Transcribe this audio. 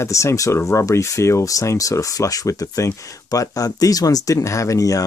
Had the same sort of rubbery feel, same sort of flush with the thing, but these ones didn't have any